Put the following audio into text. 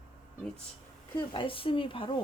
Which 그 말씀이 바로.